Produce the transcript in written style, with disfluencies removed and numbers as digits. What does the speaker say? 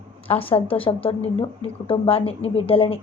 ఆ సంతోషంతో నిన్ను, నీ కుటుంబాన్ని, నీ బిడ్డలని.